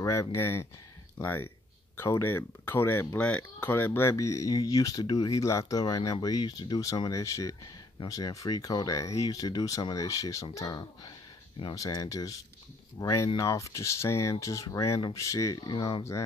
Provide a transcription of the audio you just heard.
Rap game, like Kodak Black, you used to do, he locked up right now, but he used to do some of that shit. You know what I'm saying? Free Kodak. He used to do some of that shit sometimes. You know what I'm saying? Just ranting off, just saying just random shit. You know what I'm saying?